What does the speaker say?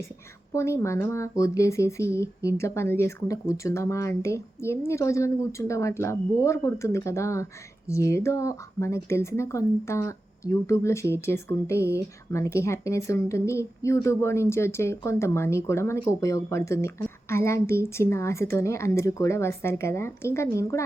పోనీ మనమా వదిలేసేసి ఇంట్లో పనులు చేసుకుంటా కూర్చుందామా అంటే ఎన్ని రోజులను కూర్చుంటాం, అట్లా బోర్ కొడుతుంది కదా. ఏదో మనకు తెలిసిన కొంత యూట్యూబ్లో షేర్ చేసుకుంటే మనకి హ్యాపీనెస్ ఉంటుంది, యూట్యూబ్లో నుంచి వచ్చే కొంత మనీ కూడా మనకు ఉపయోగపడుతుంది. అలాంటి చిన్న ఆశతోనే అందరూ కూడా వస్తారు కదా. ఇంకా నేను కూడా.